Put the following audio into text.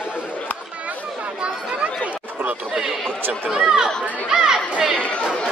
Lo atropelló un coche antes de ayer.